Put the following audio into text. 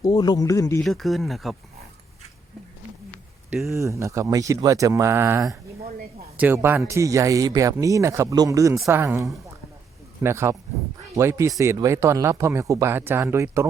โอ้ลมลื่นดีเหลือเกินนะครับ เด้อนะครับ ไม่คิดว่าจะมา เจอบ้านที่ใหญ่แบบนี้นะครับร่มรื่นสร้าง นะครับ ไว้พิเศษไว้ต้อนรับพ่อแม่ครูบาอาจารย์โดยตรง